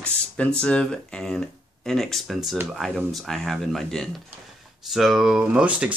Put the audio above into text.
Expensive and inexpensive items I have in my den. So most